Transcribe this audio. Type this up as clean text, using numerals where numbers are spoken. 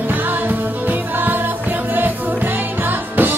Y para siempre tú reinas.